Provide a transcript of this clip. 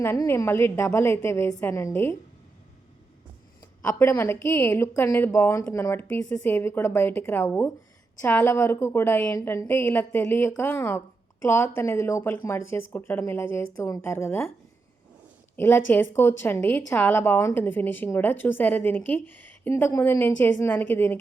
దాన్ని నేను మళ్ళీ డబల్ అయితే వేసానండి. అప్పుడే మనకి లుక్ అనేది బాగుంటుంది అనమాట. పీసెస్ ఏవి కూడా బయటికి రావు. చాలా వరకు కూడా ఏంటంటే ఇలా తెలియక క్లాత్ అనేది లోపలికి మడిచేసి కుట్టడం ఇలా చేస్తూ ఉంటారు కదా, ఇలా చేసుకోవచ్చండి. చాలా బాగుంటుంది ఫినిషింగ్ కూడా. చూసారా, దీనికి ఇంతకుముందు నేను చేసిన దానికి దీనికి.